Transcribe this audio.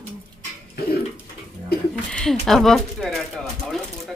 അപ്പോൾ. വരാട്ടോ. അവിടെ.